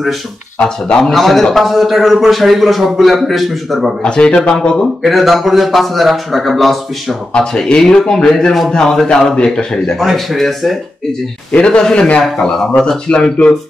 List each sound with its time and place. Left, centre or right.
0.6 s speech: centre
1.1 s a man's voice: centre
4.0 s speech: centre
5.0 s a man's voice: centre
7.3 s speech: centre
9.9 s a man's voice: centre
11.5 s speech: centre